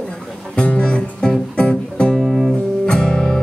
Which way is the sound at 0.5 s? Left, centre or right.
Left.